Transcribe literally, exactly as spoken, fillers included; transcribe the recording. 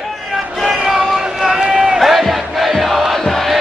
هي ولا إيه؟ هي.